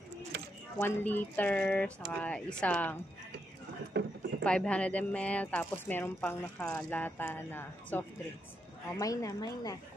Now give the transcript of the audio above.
1 liter, saka isang 500 ml, tapos meron pang nakalata na soft drinks. Oh, may na, may na.